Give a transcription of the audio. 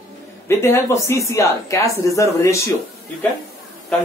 With the help of CCR, cash reserve ratio, you can